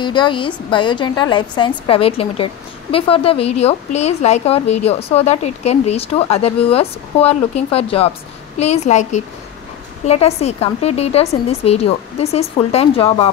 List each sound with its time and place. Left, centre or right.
0.0 s a woman's voice: centre